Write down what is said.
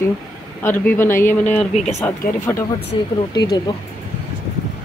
अरबी बनाई है मैंने, अरबी के साथ कह रही फटाफट से एक रोटी दे दो।